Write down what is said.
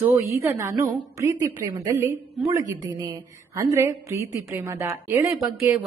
So ಈಗ ನಾನು ಪ್ರೀತಿ ಪ್ರೇಮದಲ್ಲಿ ಮುಳುಗಿದ್ದೀನಿ. ಅಂದ್ರೆ ಪ್ರೀತಿ ಪ್ರೇಮದ ಎಳೆ ಬಗ್ಗೆ.